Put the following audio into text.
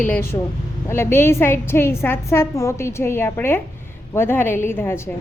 લેશું. એટલે બે સાઈડ છે એ સાત સાત મોતી છે એ આપણે વધારે લીધા છે.